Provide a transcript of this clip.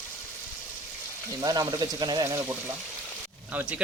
இது மாதிரி நம்ம இருக்க சிக்கன் எல்லாம் எண்ணெயில் போட்டுக்கலாம். நம்ம சிக்கன்.